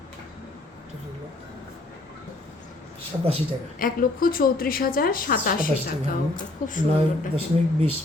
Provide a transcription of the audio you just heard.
87 টাকা। 1,34,087 টাকা। ওকে, খুব সুন্দর। 9.20।